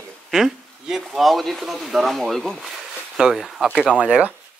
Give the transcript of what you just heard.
ये खुआओ जितना तो धर्म होएगो। लो भैया आपके काम आ जाएगा।